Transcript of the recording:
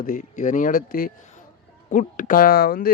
இதனையடுத்து வந்து.